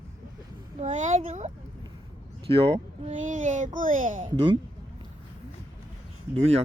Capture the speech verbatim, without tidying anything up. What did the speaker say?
뭐라고? 귀여워? 우리 왜 그래? 눈? 눈이.